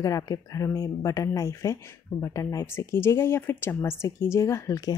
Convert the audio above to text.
अगर आपके घर में बटर नाइफ़ है तो बटर नाइफ़ से कीजिएगा या फिर चम्मच से कीजिएगा, हल्के।